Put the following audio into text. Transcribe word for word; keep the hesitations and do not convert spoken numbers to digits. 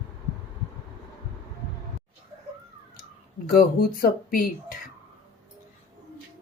गहूचं पीठ.